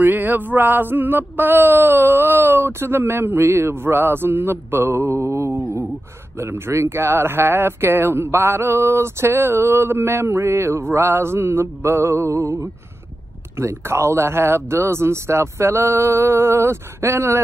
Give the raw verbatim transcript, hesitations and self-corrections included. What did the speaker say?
Of Rosin the Bow, to the memory of Rosin the Bow. Let 'em drink out half-gallon bottles till the memory of Rosin the Bow. Then call that half dozen stout fellows and let